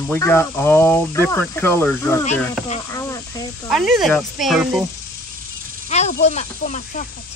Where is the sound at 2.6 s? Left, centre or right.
Centre.